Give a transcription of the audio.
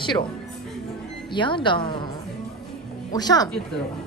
白。やだ。おしゃん。